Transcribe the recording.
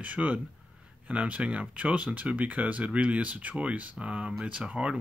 Should. And I'm saying I've chosen to because it really is a choice. It's a hard